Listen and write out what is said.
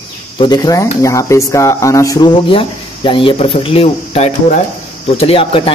तो देख रहे हैं यहाँ पे इसका आना शुरू हो गया, यानी ये परफेक्टली टाइट हो रहा है। तो चलिए आपका टाइम।